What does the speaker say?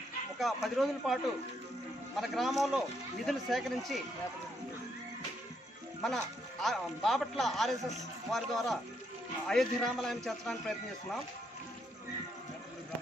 ఒక 10 రోజుల పాటు మన గ్రామంలో నిధులు సేకరించి మన బాపట్ల ఆర్ఎస్ఎస్ వారి ద్వారా అయోధ్య రామాలయాన్ని చేర్చడానికి ప్రయత్నం చేస్తున్నాం.